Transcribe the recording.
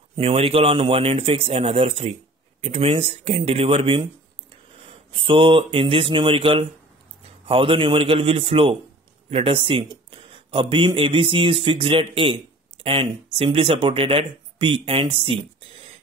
Numerical on one end fixed and other free. It means cantilever beam. So in this numerical, how the numerical will flow? Let us see. A beam ABC is fixed at A and simply supported at B and C.